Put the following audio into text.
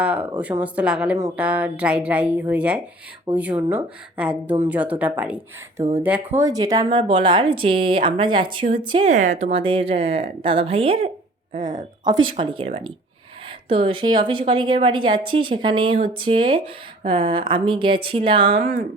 ও সমস্ত লাগালে মুখটা ড্রাই ড্রাই হয়ে যায়, ওই জন্য একদম যতটা পারি। তো দেখো, যেটা আমার বলার যে আমরা যাচ্ছি হচ্ছে তোমাদের দাদাভাইয়ের অফিস কলিগের বাড়ি। তো সেই অফিস কলিগের বাড়ি যাচ্ছি, সেখানে হচ্ছে আমি গেছিলাম।